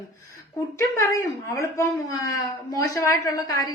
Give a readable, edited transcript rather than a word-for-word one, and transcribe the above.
കുറ്റം പറയും. അവളിപ്പം മോശമായിട്ടുള്ള കാര്യം.